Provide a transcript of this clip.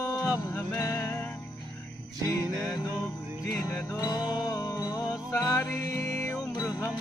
अब हमें जीने दो, जीने दो, सारी उम्र हम।